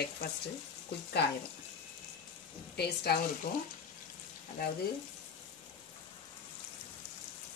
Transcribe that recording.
Breakfast குயிக்காக ஆயிரும், டேஸ்ட்டாகவும் இருக்கும். அதாவது.